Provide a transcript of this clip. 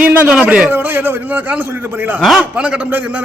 நீ தான் சொன்ன அப்படியே. என்ன காரணம் சொல்லிட்டு போறீங்களா? பணம் கட்ட முடியாது என்ன?